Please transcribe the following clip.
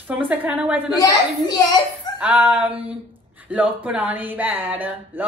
From a kind of white. Yes, yes. Love Punani bad.